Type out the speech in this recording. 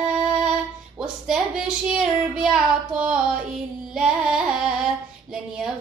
واستبشر بعطاء الله لن.